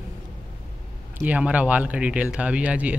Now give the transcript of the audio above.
ये हमारा वाल का डिटेल था। अभी आज।